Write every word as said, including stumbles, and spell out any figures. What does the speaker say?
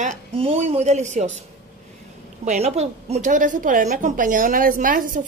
Muy, muy delicioso. Bueno, pues muchas gracias por haberme acompañado una vez más. Eso